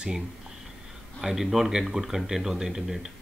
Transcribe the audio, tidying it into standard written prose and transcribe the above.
Seen. I did not get good content on the internet.